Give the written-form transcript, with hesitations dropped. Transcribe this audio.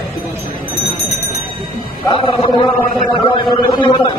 Counter pertempuran.